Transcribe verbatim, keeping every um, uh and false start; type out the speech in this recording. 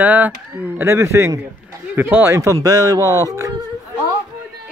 And everything. Reporting from Burley Walk.